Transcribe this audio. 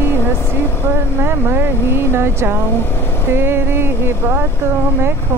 हंसी पर मैं मर ही न जाऊं, तेरी ही बातों में।